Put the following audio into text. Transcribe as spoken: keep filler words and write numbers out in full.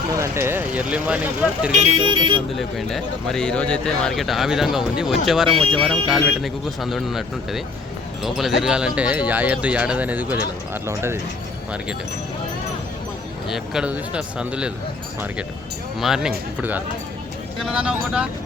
అంటే early morning తిరగనీకి ఒక సందు లేకుండే. మరి ఈ రోజు అయితే మార్కెట్ ఆ విధంగా ఉంది. వచ్చే వారం వచ్చే వారం కాలు పెట్టనీకి ఒక సందు ఉన్నట్టు ఉంటుంది. లోపల తిరగాలంటే యా ఎద్దు ఏడది అనేది కూడా తెలియదు, అట్లా ఉంటుంది ఇది మార్కెట్. ఎక్కడ చూసినా సందు లేదు మార్కెట్. మార్నింగ్, ఇప్పుడు కాదు.